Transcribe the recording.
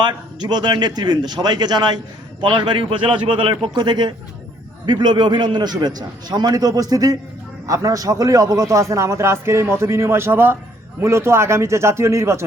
Word যুবদলের নেতৃবৃন্দ সবাইকে জানাই পলাশবাড়ী উপজেলা যুবদলের পক্ষ থেকে বিপ্লবী অভিনন্দন ও শুভেচ্ছা। সম্মানিত উপস্থিতি, আপনারা সকলেই অবগত আছেন আমাদের আজকের এই মতবিনিময় সভা মূলত আগামী যে জাতীয় নির্বাচন।